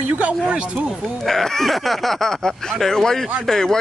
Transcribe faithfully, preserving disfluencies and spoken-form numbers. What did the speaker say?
You got warrants too, fool. Hey, why you? Hey, why?